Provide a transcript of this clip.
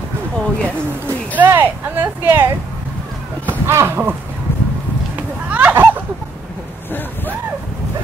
Oh yes, please. Right, I'm not scared. Ow!